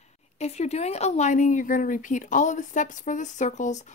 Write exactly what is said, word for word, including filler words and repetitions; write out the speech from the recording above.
If you're doing a lining, you're going to repeat all of the steps for the circles.